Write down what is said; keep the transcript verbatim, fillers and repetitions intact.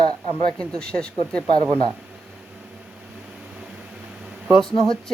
আমরা কিন্তু শেষ করতে পারবো না। প্রশ্ন হচ্ছে।